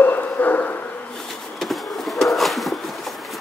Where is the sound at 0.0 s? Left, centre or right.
Left.